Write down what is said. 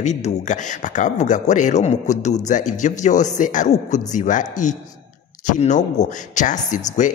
Biduga. Bakaba bavuga ko rero mu kuduza ivyo vyose ari ukuziba ikinogo casizwe.